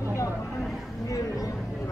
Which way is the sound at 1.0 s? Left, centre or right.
Left.